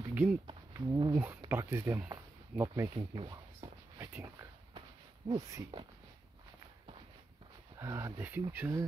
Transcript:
Begin to practice them, not making new ones, I think. We'll see. The future.